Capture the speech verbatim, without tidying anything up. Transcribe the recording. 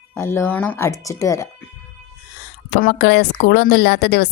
നല്ലോണം അടിച്ചിട്ട് വരാം. അപ്പം മക്കളെ, സ്കൂളൊന്നും ഇല്ലാത്ത ദിവസം.